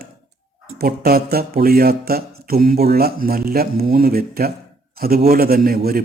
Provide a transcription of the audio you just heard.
പൊട്ടാത്ത പൊളിയാത്ത തുമ്പുള്ള നല്ല 3 വെറ്റ, അതുപോലെ തന്നെ ഒരു